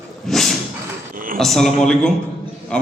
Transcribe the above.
আসসালামু আলাইকুম।